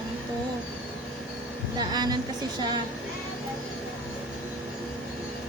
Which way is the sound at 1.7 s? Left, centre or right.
Centre.